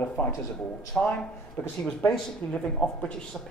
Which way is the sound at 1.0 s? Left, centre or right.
Centre.